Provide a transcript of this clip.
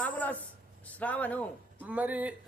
నాగుల శ్రావణు. మరి.